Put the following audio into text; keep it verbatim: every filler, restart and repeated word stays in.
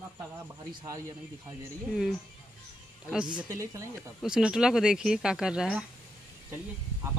तगड़ा बारिश आ रही है, नहीं दिखाई दे रही है। हम्म। अभी भीगते ले चलेंगे तब। उस नटुला को देखिए क्या कर रहा है। चलिए आप।